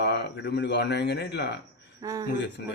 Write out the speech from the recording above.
కిటుమిడి garden కానీ ఇట్లా మూసేస్తుండే.